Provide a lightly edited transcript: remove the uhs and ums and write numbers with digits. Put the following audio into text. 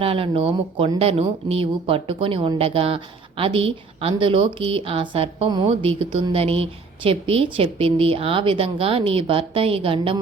నోము కొండను నీవు పట్టుకొని ఉండగా అది అందులోకి ఆ సర్పము దిగుతుందని చెప్పింది. ఆ విధంగా నీ భర్త ఈ గండము.